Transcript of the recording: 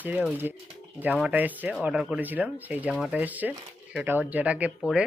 ওই যে জামাটা এসছে, অর্ডার করেছিলাম সেই জামাটা এসছে, সেটা ওর যেটাকে পরে।